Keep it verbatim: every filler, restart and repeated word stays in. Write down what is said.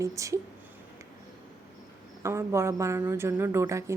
নিচ্ছি। আমার বড়া বানানোর জন্য ডোটা।